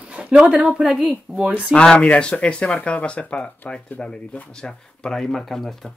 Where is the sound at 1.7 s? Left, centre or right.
Centre.